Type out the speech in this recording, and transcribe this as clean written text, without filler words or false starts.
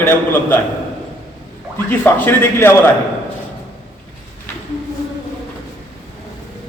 उपलब्ध आहे. तिची स्वाक्षरी देखील यावर आहे.